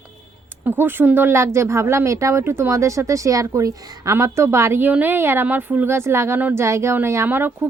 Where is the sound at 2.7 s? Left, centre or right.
Right.